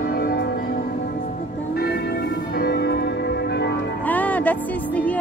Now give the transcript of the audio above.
Ah, that is the here.